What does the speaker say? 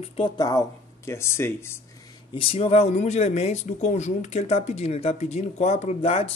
Total, que é 6. Em cima vai o número de elementos do conjunto que ele está pedindo. Ele está pedindo qual a probabilidade.